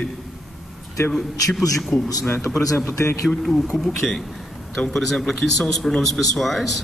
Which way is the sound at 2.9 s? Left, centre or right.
Left.